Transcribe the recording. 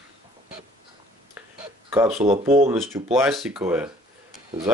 Капсула полностью пластиковая.